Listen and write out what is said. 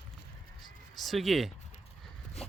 슬기.